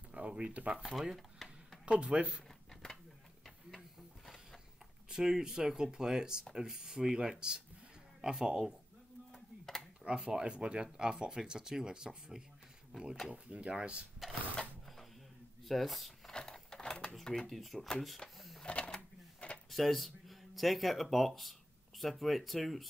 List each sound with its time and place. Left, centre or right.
0.1 s speech: right
0.8 s a sound: centre
1.9 s speech: right
2.7 s a sound: centre
5.1 s speech: centre
9.3 s a sound: centre
10.0 s speech: centre
13.3 s speech: right
14.6 s sewing machine: centre
15.6 s speech: centre
16.3 s a sound: centre
17.1 s speech: centre
18.6 s sewing machine: centre
19.7 s speech: centre